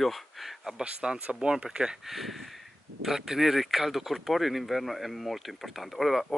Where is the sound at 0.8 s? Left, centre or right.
Right.